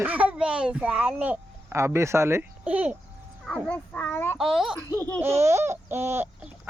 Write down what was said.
अबे साले. अबे साले. अबे साले. ए ए ए.